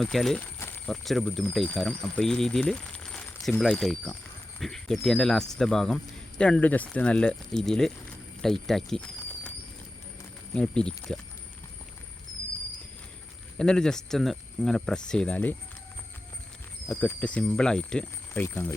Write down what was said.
നോക്കിയാൽ കുറച്ചൊരു ബുദ്ധിമുട്ടായിക്കാരം. അപ്പോൾ ഈ രീതിയിൽ സിമ്പിളായിട്ട് അഴിക്കാം. കെട്ടിയതിന്റെ ലാസ്റ്റത്തെ ഭാഗം ഇത് രണ്ടും ജസ്റ്റ് നല്ല രീതിയിൽ ടൈറ്റാക്കി ഇങ്ങനെ പിരിക്കുക. എന്നിട്ട് ജസ്റ്റ് ഒന്ന് ഇങ്ങനെ പ്രസ് ചെയ്താൽ ആ കെട്ട് സിമ്പിളായിട്ട് അഴിക്കാൻ കഴിയും.